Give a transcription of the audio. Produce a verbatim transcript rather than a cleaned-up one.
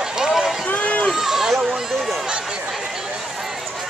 Hello, one D though.